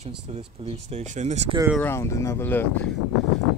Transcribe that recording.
Entrance to this police station. Let's go around and have a look.